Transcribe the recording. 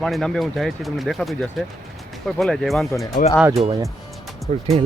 પાણી નાંબે હું જાય છે, તમને દેખાતું જ હશે, પણ ભલે જાય, વાંધો નહીં. હવે આ જો અહીંયા થોડી ઠીક.